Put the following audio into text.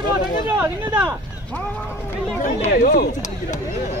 Single தான்.